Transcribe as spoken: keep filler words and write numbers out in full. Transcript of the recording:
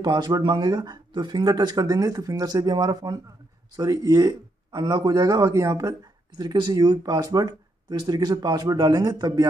Password मांगेगा तो finger touch कर देंगे तो फिंगर से भी हमारा फ़ोन सॉरी ये अनलॉक हो जाएगा। बाकी यहाँ पर इस तरीके से यूज पासवर्ड, तो इस तरीके से पासवर्ड डालेंगे तब भी।